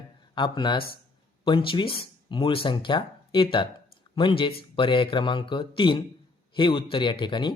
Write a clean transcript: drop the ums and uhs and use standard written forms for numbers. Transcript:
आपणास 25 मूळ संख्या येतात. म्हणजेच पर्याय क्रमांक 3 हे उत्तर या ठिकाणी.